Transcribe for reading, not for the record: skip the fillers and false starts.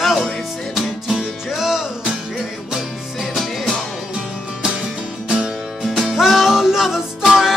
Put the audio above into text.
They sent me to the judge and he wouldn't send me home. Oh, another story.